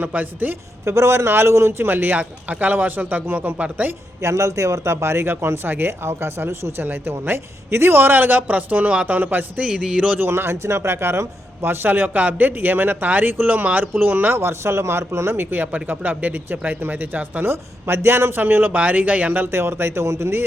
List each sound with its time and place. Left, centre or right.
0.0 s a man's voice: right
0.9 s a man's voice: right
1.9 s a man's voice: right
2.1 s a man's voice: right
4.2 s a man's voice: right
6.8 s a man's voice: right
9.6 s a man's voice: centre
10.2 s a man's voice: right
14.3 s a man's voice: right
15.4 s a man's voice: right
17.5 s a man's voice: right
19.4 s a man's voice: right